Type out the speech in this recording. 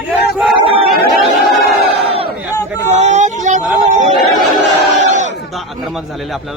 या ठिकाणी सुद्धा आक्रमक झालेले आपल्याला.